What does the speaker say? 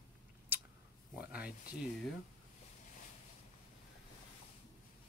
What I do